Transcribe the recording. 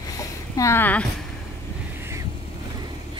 Nah.